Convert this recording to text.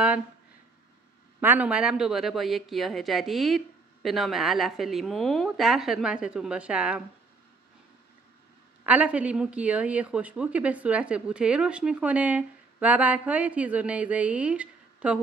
من اومدم دوباره با یک گیاه جدید به نام علف لیمو در خدمتتون باشم. علف لیمو گیاهی خوشبو که به صورت بوته رشد می‌کنه و برگ‌های تیز و نیزه‌ایش تا.